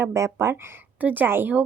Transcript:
ব্যাপার। তো যাই হোক।